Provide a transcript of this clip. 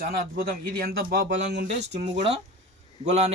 చాలా అద్భుతం. ఇది ఎంత బాగా బలంగా ఉంటే స్టిమ్ కూడా గొల.